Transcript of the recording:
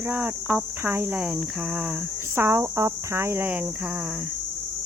ราช of Thailand ค่ะ South of Thailand ค่ะ